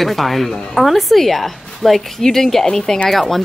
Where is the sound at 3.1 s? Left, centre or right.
Centre.